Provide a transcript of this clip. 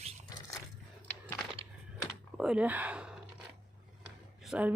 Böyle. Güzel.